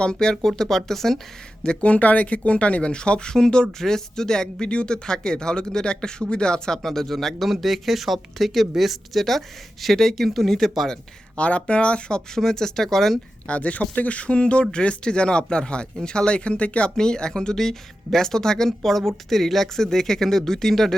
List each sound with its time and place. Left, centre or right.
0.0 s speech: left; by 1.2 s centre
1.8 s speech: left
2.9 s speech: left
3.8 s speech: centre
4.6 s speech: left
6.8 s speech: centre
9.8 s speech: centre
11.3 s speech: left
12.3 s speech: centre
13.5 s speech: left
14.7 s speech: left
17.0 s speech: left; by 20.9 s centre